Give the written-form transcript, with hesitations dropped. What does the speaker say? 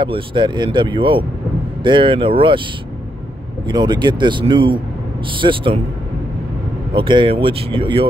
That NWO. They're in a rush, you know, to get this new system, okay, in which your